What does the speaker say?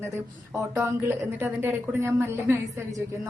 Auto uncle, എന്നിട്ട് അതിന്റെ ഇടയിൽ കൂടെ ഞാൻ നല്ല നൈസായി ചോദിക്കുന്നു.